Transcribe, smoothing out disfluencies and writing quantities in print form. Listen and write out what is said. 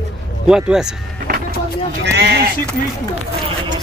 Quanto essa? 5 mil.